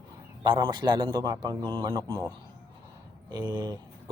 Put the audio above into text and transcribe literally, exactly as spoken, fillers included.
Para mas lalong tumapang yung manok mo, eh.